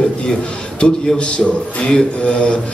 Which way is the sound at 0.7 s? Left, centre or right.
Left.